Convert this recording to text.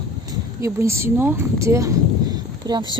Ибн Сино, где прям все.